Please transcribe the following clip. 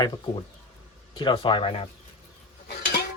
บมะกรูด ที่เราซอยไว้นะครับ